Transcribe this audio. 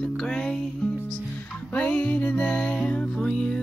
The grapes waiting there for you.